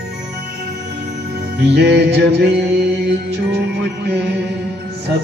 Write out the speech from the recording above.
ये जमी चूम के। सब।